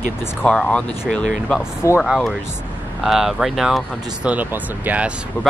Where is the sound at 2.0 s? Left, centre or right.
Centre.